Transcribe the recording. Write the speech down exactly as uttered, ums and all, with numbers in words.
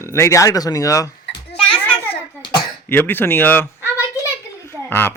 Night யார்கிட்ட சொன்னீங்க? எப்படி சொன்னீங்க? ஆ.